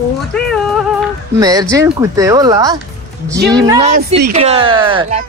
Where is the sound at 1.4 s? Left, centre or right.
Centre.